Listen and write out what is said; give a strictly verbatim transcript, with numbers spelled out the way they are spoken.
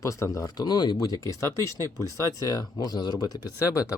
По стандарту. Ну і будь-який статичний, пульсація можна зробити під себе.